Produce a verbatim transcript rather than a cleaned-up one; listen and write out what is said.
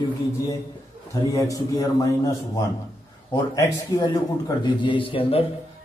कीजिए three x square minus one और x की वैल्यू पुट कर दीजिए इसके अंदर।